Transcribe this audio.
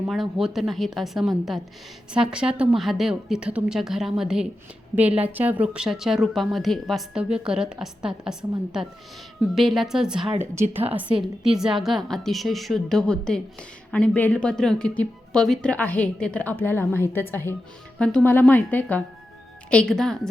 निर्माण होत नाहीत असं म्हणतात. साक्षात महादेव तिथं तुमच्या घरामध्ये बेलाच्या वृक्षाच्या रूपामध्ये वास्तव्य करत असतात असं म्हणतात. बेलाचं झाड जिथं असेल ती जागा अतिशय शुद्ध होते आणि बेलपत्र किती पवित्र आहे ते तर आपल्याला माहीतच आहे. पण तुम्हाला माहीत आहे का, एकदा